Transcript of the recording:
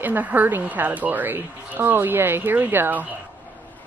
In the herding category. Oh yay, here we go.